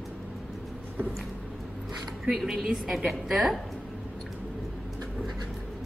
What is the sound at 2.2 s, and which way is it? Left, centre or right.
A woman's voice, centre.